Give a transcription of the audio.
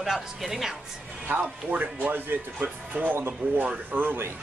About just getting outs. How important was it to put 4 on the board early?